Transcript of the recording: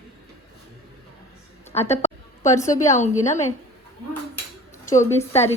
आता परसों भी आऊंगी ना मैं, 24 तारीख.